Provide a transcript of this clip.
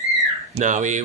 No, we